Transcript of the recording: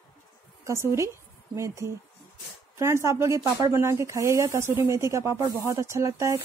कसूरी मेथी। Friends, आप लोग ये पापड़ बना के खाइएगा। कसूरी मेथी का पापड़ बहुत अच्छा लगता है।